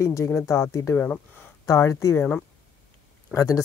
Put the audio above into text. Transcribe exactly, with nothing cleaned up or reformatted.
ഇഞ്ചെങ്കിലും താത്തിയിട്ട് വേണം, താഴ്ത്തി വേണം അതിന്റെ.